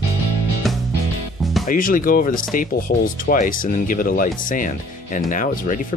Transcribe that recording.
I usually go over the staple holes twice and then give it a light sand, and now it's ready for